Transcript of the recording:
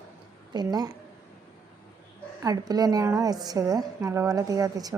പിന്നെ അടുപ്പിൽ തന്നെയാണ് വെച്ചത്. നല്ലപോലെ തീ കത്തിച്ച്.